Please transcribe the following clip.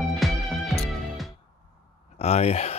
I